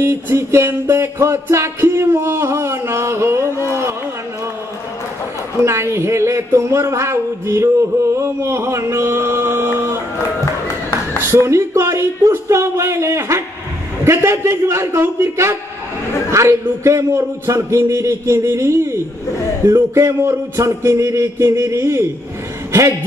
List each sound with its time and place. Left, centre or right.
0.0 s speech: right
3.6 s a sound: right
5.6 s speech: right
11.2 s a man's voice: right